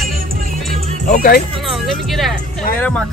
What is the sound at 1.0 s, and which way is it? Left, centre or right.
Speech, left.